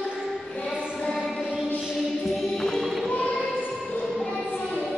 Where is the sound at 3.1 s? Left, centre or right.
Left.